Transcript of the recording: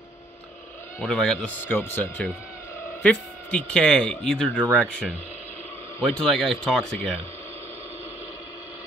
What have I got the scope set to? 50K either direction. Wait till that guy talks again.